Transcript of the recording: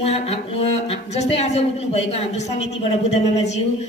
उहाँ जस्तै आज उठ्नुभएको हाम्रो समितिबाट बुद्ध मामाज्यू।